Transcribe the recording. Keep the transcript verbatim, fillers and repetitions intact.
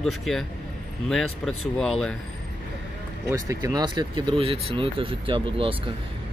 Подушки не спрацювали. Ось такі наслідки, друзі. Цінуйте життя, будь ласка.